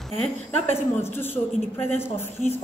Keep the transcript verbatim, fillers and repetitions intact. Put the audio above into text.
Eh, that person must do so in the presence of his.